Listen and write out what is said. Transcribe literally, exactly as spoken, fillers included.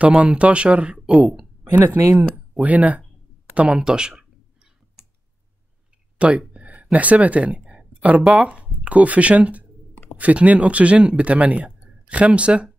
تمنتاشر O، هنا اتنين وهنا تمنتاشر. طيب نحسبها تاني، أربعة coefficient في اتنين أكسجين بتمانية، خمسة.